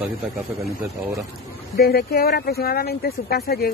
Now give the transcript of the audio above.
Tacita de café caliente a esta hora. ¿Desde qué hora aproximadamente su casa llegó?